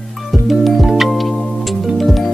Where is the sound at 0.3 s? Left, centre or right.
Centre.